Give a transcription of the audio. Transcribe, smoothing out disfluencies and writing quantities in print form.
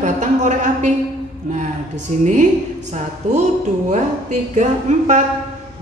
Batang korek api. Nah, di sini 1, 2, 3, 4.